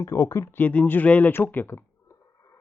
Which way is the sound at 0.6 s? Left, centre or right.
Left.